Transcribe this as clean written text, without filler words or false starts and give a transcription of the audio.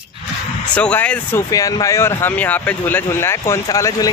So guys Sufiyan भाई और हम यहाँ पे झूला झूलना है। कौन सा वाला झूलेंगे?